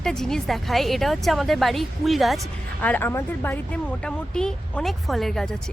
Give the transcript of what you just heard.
একটা জিনিস দেখাই, এটা হচ্ছে আমাদের বাড়ির কুল গাছ। আর আমাদের বাড়িতে মোটামুটি অনেক ফলের গাছ আছে।